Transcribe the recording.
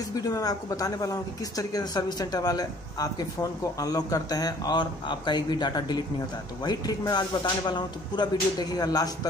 इस वीडियो में मैं आपको बताने वाला हूं कि किस तरीके से सर्विस सेंटर वाले आपके फ़ोन को अनलॉक करते हैं और आपका एक भी डाटा डिलीट नहीं होता है। तो वही ट्रिक मैं आज बताने वाला हूं, तो पूरा वीडियो देखिएगा लास्ट तक।